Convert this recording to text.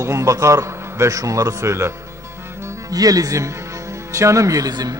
Bakar ve şunları söyler. Yelizim, canım Yelizim.